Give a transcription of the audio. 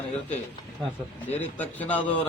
ಇರ್ತೀವಿ. ಹಾಂ ಸರ್. ಸೇರಿದ ತಕ್ಷಣ ಅದು.